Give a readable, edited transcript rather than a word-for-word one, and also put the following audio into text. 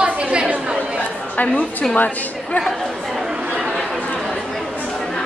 I move too much.